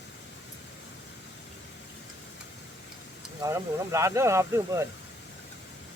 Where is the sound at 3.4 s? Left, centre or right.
Centre.